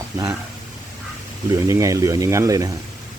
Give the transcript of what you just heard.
นะฮะ เหลืองยังไงเหลืองอย่างนั้นเลยนะฮะ